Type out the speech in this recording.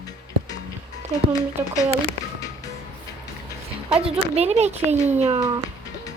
Telefonumuzu da koyalım. Hadi dur, beni bekleyin ya.